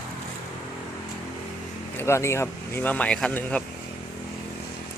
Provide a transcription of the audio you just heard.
แล้วก็นี่ครับ มีมาใหม่คันหนึ่งครับ